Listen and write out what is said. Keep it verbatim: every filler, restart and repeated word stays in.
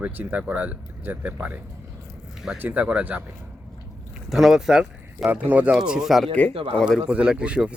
চিন্তা করা যেতে পারে বা চিন্তা করা যাবে। ধন্যবাদ স্যার, আহ, ধন্যবাদ জানাচ্ছি স্যারকে, আমাদের উপজেলা কৃষি অফিস।